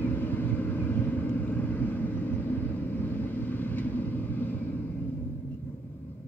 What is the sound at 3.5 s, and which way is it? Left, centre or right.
Vehicle, left.